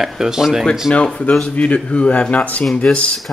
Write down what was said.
One quick note for those of you who have not seen this